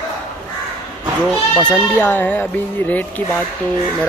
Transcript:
जो पसंद भी आया है। अभी रेट की बात तो मेरा।